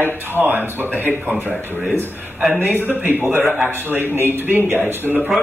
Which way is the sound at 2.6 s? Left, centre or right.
Right.